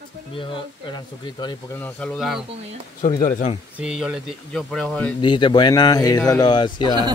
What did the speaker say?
Viejo, eran suscriptores porque no saludaron. No, con ella. Suscriptores son. Sí, yo les di, yo por eso les Dijiste buenas y solo hacía.